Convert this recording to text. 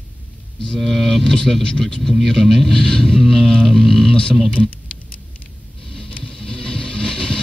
За последващо експониране на самото.